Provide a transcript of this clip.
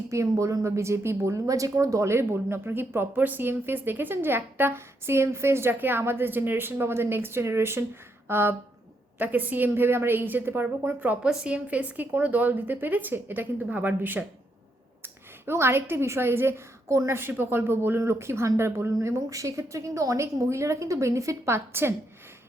CPM বলুন বা BJP বলুন বা যে কোনো দলের বলুন, আপনারা কি proper CM face দেখেছেন যে একটা সিএম ফেস যাকে আমাদের জেনারেশন বা আমাদের নেক্সট জেনারেশন তাকে সিএম ভেবে আমরা এগিয়ে যেতে পারবো? কোনো proper CM face কি কোনো দল দিতে পেরেছে? এটা কিন্তু ভাবার বিষয়। এবং আরেকটি বিষয়, এই যে কন্যাশ্রী প্রকল্প বলুন, লক্ষ্মী ভাণ্ডার বলুন, এবং সেক্ষেত্রে কিন্তু অনেক মহিলারা কিন্তু বেনিফিট পাচ্ছেন।